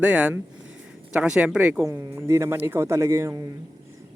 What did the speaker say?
Yan. Tsaka syempre, kung hindi naman ikaw talaga yung